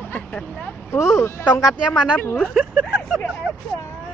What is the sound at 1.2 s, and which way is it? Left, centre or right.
Speech, left.